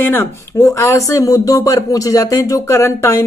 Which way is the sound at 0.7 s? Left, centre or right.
Left.